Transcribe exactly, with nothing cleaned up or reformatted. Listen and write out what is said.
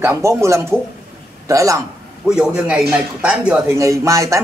Cộng bốn mươi lăm phút trễ lần. Ví dụ như ngày này tám giờ thì ngày mai tám.